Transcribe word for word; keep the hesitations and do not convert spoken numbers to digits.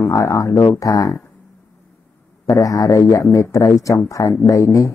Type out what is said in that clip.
ឲ្យអស់លោកថា ព្រះអរិយមេត្រីចុងផែនដីនេះ។